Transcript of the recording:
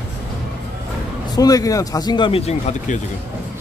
손에 그냥 자신감이 지금 가득해요, 지금.